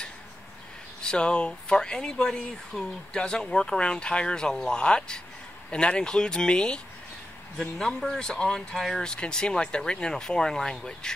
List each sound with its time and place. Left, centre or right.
1.0 s speech: left